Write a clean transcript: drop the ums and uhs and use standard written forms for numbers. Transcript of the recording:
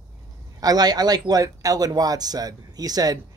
I like what Alan Watts said. He said,